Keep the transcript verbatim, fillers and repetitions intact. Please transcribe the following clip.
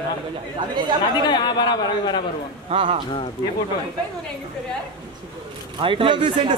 राधिका यहाँ बराबर, अभी बराबर हुआ। हाँ हाँ। ये फोटो है। Height. Centre.